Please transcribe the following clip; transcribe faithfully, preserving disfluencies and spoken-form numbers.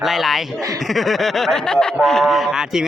หลายๆ อ่าทีม